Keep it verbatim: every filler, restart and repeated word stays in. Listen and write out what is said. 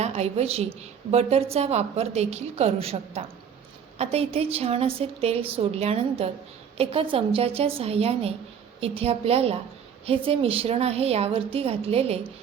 ऐवजी बटरचा वापर देखील करू शकता. आता इथे छान असे तेल सोडल्यानंतर एका चमच्याच्या साहाय्याने इथे आपल्याला हे जे मिश्रण आहे यावरती घातलेले.